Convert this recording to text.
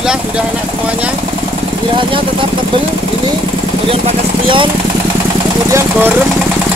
Sudah enak semuanya. Pilihannya tetap tebel ini, kemudian pakai spion, kemudian borem.